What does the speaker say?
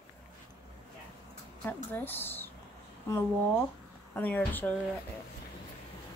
At this on the wall. I think I already showed you that. Yeah.